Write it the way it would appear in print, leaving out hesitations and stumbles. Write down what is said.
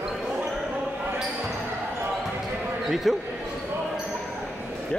Me too?